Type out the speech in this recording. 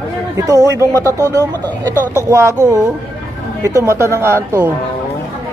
Ito, oh, ibang mata to, do. Mata. Ito, kwago, oh. Ito, mata ng anto.